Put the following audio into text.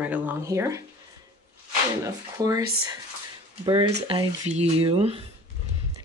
Right along here. And of course, bird's eye view.